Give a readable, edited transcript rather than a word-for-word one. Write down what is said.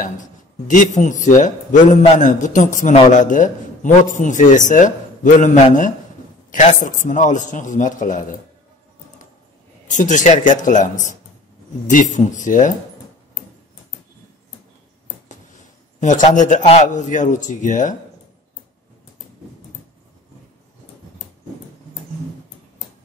Diff funksiya bo'linmani butun qismini oladi, mod funksiya esa bo'linmani kasr qismini olish uchun xizmat qiladi. Tushuntirishga harakat qilamiz. Diff funksiya qandaydir a o'zgaruvchiga.